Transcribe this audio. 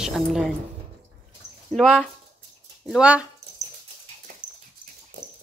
And learn. Lua. Lua.